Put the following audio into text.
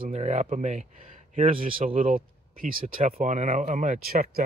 In their Apimaye. Here's just a little piece of Teflon, and I'm going to check that.